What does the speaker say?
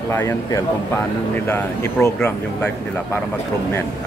Clientele kung paano nila i-program yung life nila para mag-improvement.